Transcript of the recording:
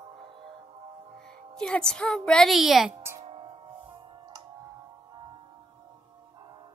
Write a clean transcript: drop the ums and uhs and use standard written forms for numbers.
Yeah, it's not ready yet.